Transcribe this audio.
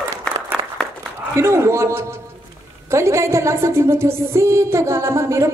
You know what? कहिलेकाहीँ त लाग्छ तिम्रो त्यो सेतो गालामा मेरो।